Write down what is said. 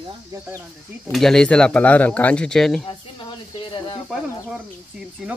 Ya está grandecito. Ya le diste la palabra al cancho, Cheli. Así mejor ni te hubiera dado. Sí, pues a lo mejor, si no.